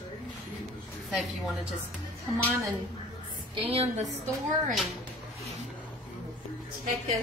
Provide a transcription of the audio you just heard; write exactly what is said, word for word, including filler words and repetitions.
So if you want to just come on and scan the store and check it.